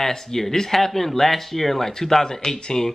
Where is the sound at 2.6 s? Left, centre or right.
Left.